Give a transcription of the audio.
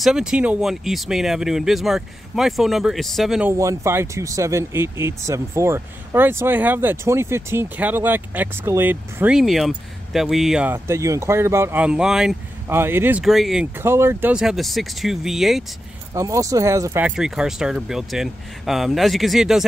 1701 East Main Avenue in Bismarck. My phone number is 701-527-8874. All right, so I have that 2015 Cadillac Escalade Premium that you inquired about online. It is gray in color, does have the 6.2 V8. Also has a factory car starter built in. As you can see, it does